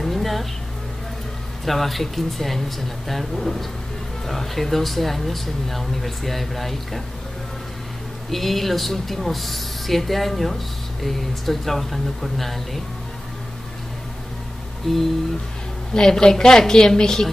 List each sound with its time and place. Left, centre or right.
0.0 s a sound: centre
1.6 s speech: centre
8.3 s speech: centre
14.8 s a woman's voice: centre